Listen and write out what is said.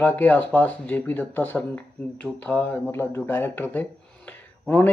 के आसपास JP Dutta sir जो था, मतलब जो डायरेक्टर थे, उन्होंने।